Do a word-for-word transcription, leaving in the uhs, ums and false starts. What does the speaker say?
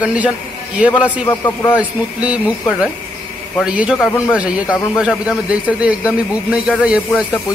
Condition, ये वाला सीप आपका पूरा स्मूथली मूव कर रहा है। और ये जो कार्बन ब्रश है, ये कार्बन ब्रश आप इधर में देख सकते हैं एकदम भी मूव नहीं कर रहा है। ये पूरा इसका।